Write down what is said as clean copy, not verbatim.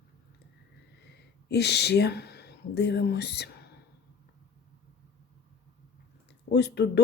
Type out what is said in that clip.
І ще дивимось. Ось тут.